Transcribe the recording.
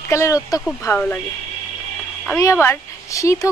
শীতকালের রোদটা খুব ভালো লাগে। আমি আবার শীত হোক।